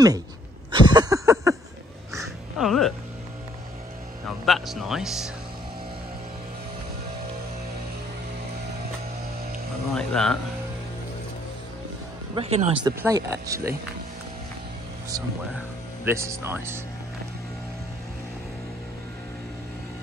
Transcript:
Me. Oh, look. Now that's nice. I like that. Recognise the plate actually. Somewhere. This is nice.